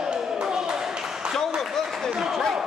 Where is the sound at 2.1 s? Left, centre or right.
Centre.